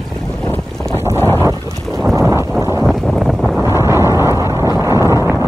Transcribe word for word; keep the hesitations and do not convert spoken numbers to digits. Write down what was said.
(no speech)